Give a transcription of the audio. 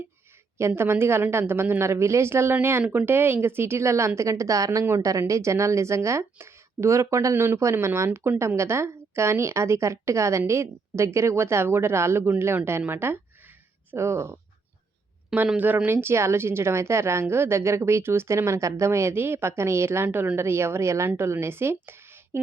ఎంతమంది కావాలంటే అంతమంది ఉన్నారు. విలేజ్లలోనే అనుకుంటే ఇంకా సిటీలలో అంతకంటే దారుణంగా ఉంటారండి జనాలు. నిజంగా దూరకొండలు నునుపు అని మనం అనుకుంటాం కదా, కానీ అది కరెక్ట్ కాదండి. దగ్గరకు పోతే అవి కూడా రాళ్ళు గుండ్లే ఉంటాయన్నమాట. సో మనం దూరం నుంచి ఆలోచించడం అయితే రాంగ్. దగ్గరకు పోయి చూస్తేనే మనకు అర్థమయ్యేది పక్కన ఎలాంటి వాళ్ళు ఉండరు, ఎవరు ఎలాంటి వాళ్ళు అనేసి.